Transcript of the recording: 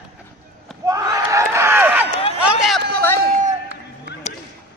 Out है आपको भाई।